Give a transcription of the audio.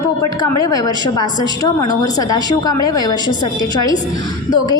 पोपट कांबळे वयवर्ष 62, मनोहर सदाशिव कांबळे वयवर्ष 47, दोघे.